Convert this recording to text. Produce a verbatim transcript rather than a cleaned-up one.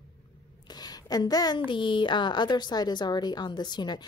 And then the uh, other side is already on this unit.